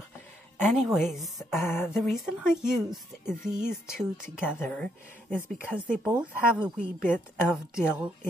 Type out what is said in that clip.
Anyways, the reason I used these two together is because they both have a wee bit of dill.